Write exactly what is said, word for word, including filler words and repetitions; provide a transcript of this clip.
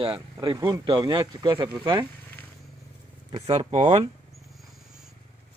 Ya, rimbun daunnya juga sahabat bonsai. Besar pohon.